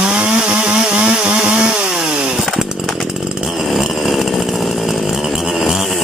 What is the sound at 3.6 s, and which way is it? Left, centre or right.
Chainsaw, centre.